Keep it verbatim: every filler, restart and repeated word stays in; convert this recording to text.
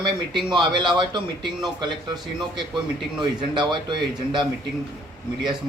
અમે મિટિંગમાં આવેલા હોય તો મિટિંગનો કલેક્ટરશ્રીનો કે કોઈ મિટિંગનો એજન્ડા હોય તો એ agenda meeting media.